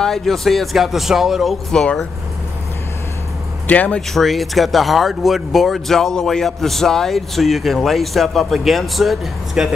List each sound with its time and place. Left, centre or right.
0.0 s speech: centre
3.6 s speech: left
4.1 s speech: centre